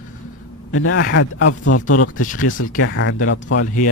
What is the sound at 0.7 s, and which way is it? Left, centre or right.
A man's voice, left.